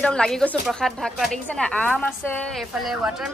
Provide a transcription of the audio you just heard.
একদম লাগি গৈছো প্ৰসাদ ভাগ কৰা। দেখিছে নাই, আম আছে এইফালে, ৱাটাৰ।